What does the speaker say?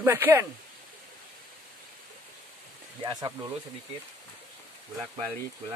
Makan. Diasap dulu sedikit. Bolak-balik, bolak.